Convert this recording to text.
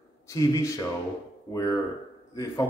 TV show where it